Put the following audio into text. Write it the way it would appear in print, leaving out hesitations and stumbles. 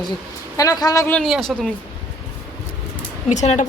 কেন খেলনাগুলো নিয়ে আসো তুমি, বিছানাটা।